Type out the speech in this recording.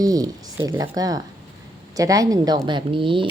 เสร็จแล้วก็ จะได้1ดอกแบบนี้